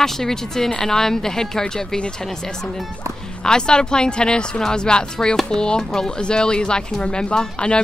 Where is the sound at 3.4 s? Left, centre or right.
Left.